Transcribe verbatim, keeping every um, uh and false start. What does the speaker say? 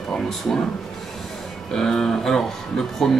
Par nos soins. Euh, alors, le premier.